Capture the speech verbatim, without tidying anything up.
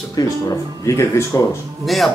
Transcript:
Τι δισκογραφικό. Βγήκε δίσκος. Ναι.